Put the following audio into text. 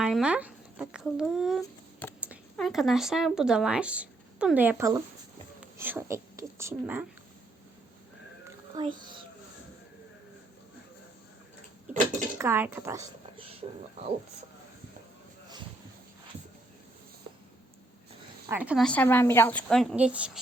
Mı? Bakalım. Arkadaşlar, bu da var. Bunu da yapalım. Şöyle geçeyim ben. Ay. Bir dakika arkadaşlar. Şunu alsam. Arkadaşlar, ben birazcık ön geçeyim.